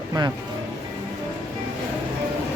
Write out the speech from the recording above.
มาก